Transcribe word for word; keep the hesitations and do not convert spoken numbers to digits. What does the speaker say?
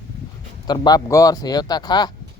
તાર બાપ ગોર છે, હેવતા ખા.